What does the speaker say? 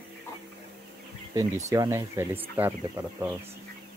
Bendiciones y feliz tarde para todos.